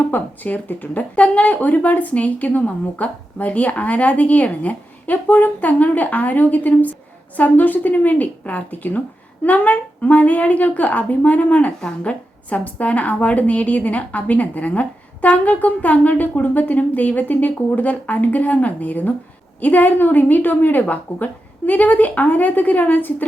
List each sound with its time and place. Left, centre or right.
0.1 s a woman's voice: left